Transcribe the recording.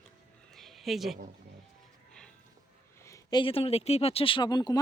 এই যে তোমরা দেখতেই পাচ্ছ শ্রবণ কুমার।